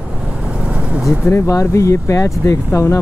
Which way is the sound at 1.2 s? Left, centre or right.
Left.